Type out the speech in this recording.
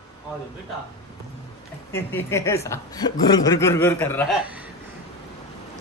और बेटा गुरु गुरु गुरु गुरु कर रहा है।